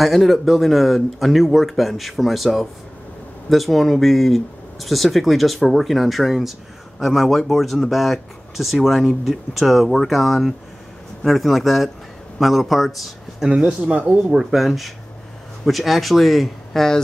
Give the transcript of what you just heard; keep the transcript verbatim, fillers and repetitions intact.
I ended up building a, a new workbench for myself. This one will be specifically just for working on trains. I have my whiteboards in the back to see what I need to work on and everything like that, my little parts. And then this is my old workbench, which actually has